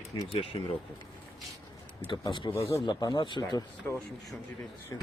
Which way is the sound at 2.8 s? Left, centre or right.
Left.